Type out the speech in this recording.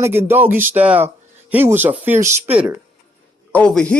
And Doggystyle, he was a fierce spitter. Over here.